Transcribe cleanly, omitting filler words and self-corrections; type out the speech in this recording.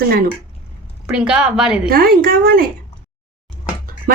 ఇప్పుడు ఇంకా అవ్వాలి ఇది. ఇంకా అవ్వాలి.